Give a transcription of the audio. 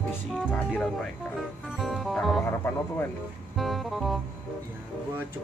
Misi kehadiran mereka. Nah, kalau harapan lo apa, Wen? Ya, gue cukup.